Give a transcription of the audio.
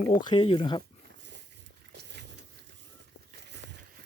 โอเคอยู่นะครับ